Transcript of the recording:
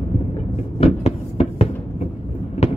(no speech)